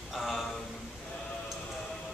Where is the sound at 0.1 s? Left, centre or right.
Centre.